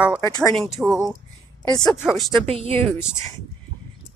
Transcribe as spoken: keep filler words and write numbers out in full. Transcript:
A training tool is supposed to be used.